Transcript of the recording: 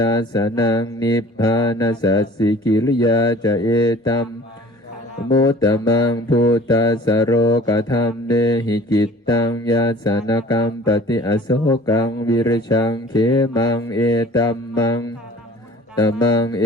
dassanaṃ, nibbānasacchikiriyā ca, etam maṅgalamuttamaṃ. Phuṭṭhassa lokadhammehi cittaṃ yassa na kampati, asokaṃ virajaṃ khemaṃ, etam maṅgalamuttamaṃ.